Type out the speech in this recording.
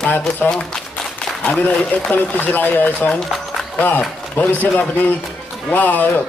पाएको छ। हामीलाई एकदमै खुसी लागिरहेको छौँ र भविष्यमा पनि उहाँहरू।